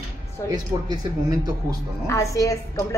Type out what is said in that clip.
Es porque es el momento justo, ¿no? Así es, completamente.